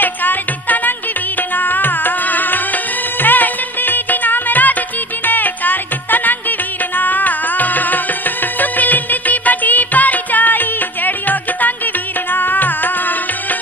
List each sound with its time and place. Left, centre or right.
0.0 s music: left